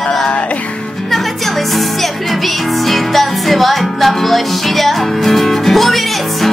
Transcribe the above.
Но хотелось всех любить и танцевать на площадях, умереть.